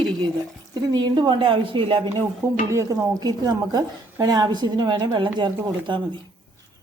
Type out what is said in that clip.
ഇരിക്കും ഇത്. ഇത്തിരി നീണ്ടു പോകേണ്ട ആവശ്യമില്ല. പിന്നെ ഉപ്പും പുളിയൊക്കെ നോക്കിയിട്ട് നമുക്ക് വേണേൽ ആവശ്യത്തിന് വേണേൽ വെള്ളം ചേർത്ത് കൊടുത്താൽ മതി.